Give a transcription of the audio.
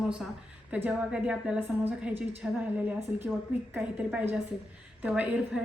समोसा. तर जेव्हा कधी आपल्याला समोसा खायची इच्छा झालेली असेल किंवा क्विक काहीतरी पाहिजे असेल, तेव्हा एअर फ्रायर.